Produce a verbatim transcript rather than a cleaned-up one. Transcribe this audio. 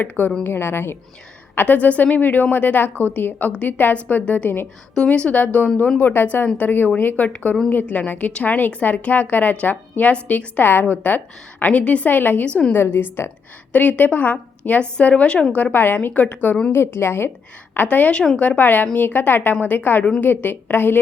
Cut करून घेणार आहे. आता जसं मी व्हिडिओमध्ये दाखवते अगदी त्याच पद्धतीने तुम्हीसुद्धा दोन दोन बोटाचं अंतर घेऊन हे कट करून घेतलं ना की छान एकसारख्या आकाराच्या या स्टिक्स तयार होतात आणि दिसायलाही सुंदर दिसतात. तर इथे पहा, या सर्व शंकरपाळ्या मी कट करून घेतल्या आहेत. आता या शंकरपाळ्या मी एका ताटामध्ये काढून घेते. राहिले.